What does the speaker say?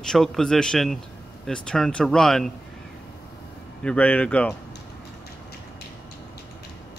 Choke position is turned to run, you're ready to go.